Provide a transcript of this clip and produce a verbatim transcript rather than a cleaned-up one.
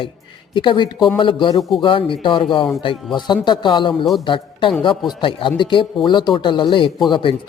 ఇక వీటి కొమ్మలు గరుకుగా నిటారుగా ఉంటాయి. వసంతకాలంలో దట్టంగా పూస్తాయి. అందుకే పూల తోటలలో ఎక్కువగా పెంచుతారు.